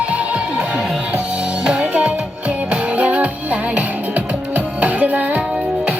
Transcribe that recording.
내가 약해 보였나요? 언제나.